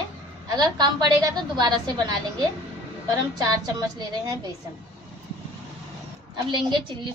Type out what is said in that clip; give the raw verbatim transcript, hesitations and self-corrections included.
अगर कम पड़ेगा तो दोबारा से बना लेंगे, पर हम चार चम्मच ले रहे हैं बेसन। अब लेंगे चिल्ली।